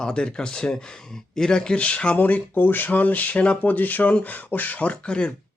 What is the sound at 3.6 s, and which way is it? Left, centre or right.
Speech, left.